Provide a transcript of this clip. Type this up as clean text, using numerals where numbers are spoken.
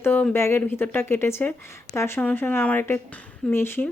তো ব্যাগের ভিতরটা কেটেছে, তার সঙ্গে সঙ্গে আমার একটা মেশিন।